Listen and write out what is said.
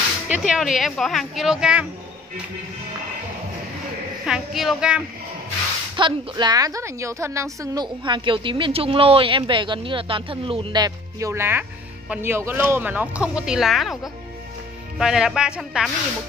Tiếp theo thì em có hàng kg. Hàng kg. Thân lá rất là nhiều, thân đang sưng nụ. Hàng kiều tím miền Trung lô em về gần như là toàn thân lùn đẹp, nhiều lá. Còn nhiều cái lô mà nó không có tí lá nào cơ. Loại này là 380.000 1